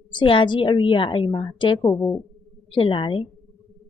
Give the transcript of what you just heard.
ဆရာကြီးအရိယာအိမ်မှာတည်းခိုဖို့ဖြစ်လာတယ်။